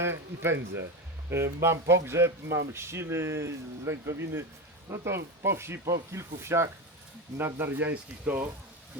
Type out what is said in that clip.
I pędzę. Mam pogrzeb, mam chrzciny, lękowiny, no to po wsi, po kilku wsiach nadnarwiańskich to.